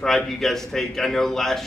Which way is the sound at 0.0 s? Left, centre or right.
Centre.